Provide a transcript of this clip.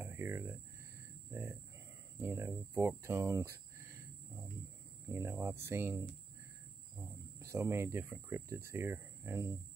Out here that you know, forked tongues. You know, I've seen so many different cryptids here, and